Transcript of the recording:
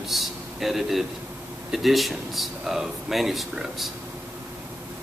Edited editions of manuscripts.